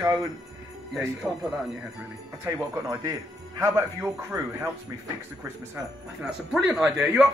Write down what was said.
Show and... Yeah, you can't put that on your head, really. I'll tell you what, I've got an idea. How about if your crew helps me fix the Christmas hat? I think that's a brilliant idea. You up